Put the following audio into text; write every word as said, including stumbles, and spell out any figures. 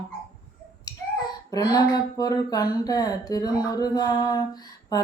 பிரணவப் பொருள் கண்ட திருமுருகா.